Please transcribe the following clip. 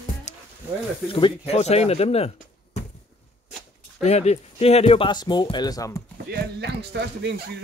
Skulle vi ikke prøve at tage en af dem der? Det her, det er jo bare små alle sammen. Det er langt størstedelen.